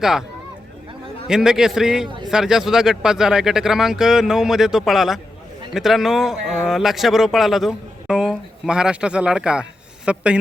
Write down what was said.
का हिंद केसरी सर्जा सुद्धा गटपास झालाय. गट क्रमांक 9 मध्ये तो पळाला. मित्रांनो, लक्षाबरोबर पळाला तो. महाराष्ट्राचा लाडका सप्त.